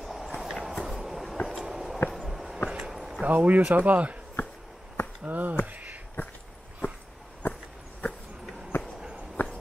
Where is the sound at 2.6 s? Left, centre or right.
Centre.